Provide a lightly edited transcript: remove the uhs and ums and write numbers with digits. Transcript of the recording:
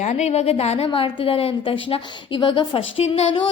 ಅಂದರೆ ಇವಾಗ ದಾನ ಮಾಡ್ತಿದ್ದಾರೆ ಅಂದ ತಕ್ಷಣ ಇವಾಗ ಫಸ್ಟಿಂದನೂ.